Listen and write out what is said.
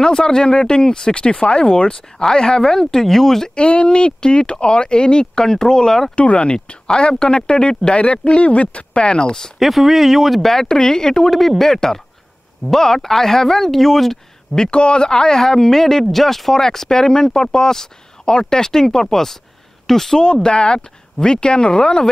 Panels are generating 65 volts. I haven't used any kit or any controller to run it. I have connected it directly with panels. If we use battery, it would be better, but I haven't used because I have made it just for experiment purpose or testing purpose to show that we can run.